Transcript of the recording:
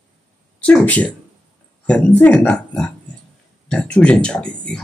这个片很热闹啊，在住进家里以后。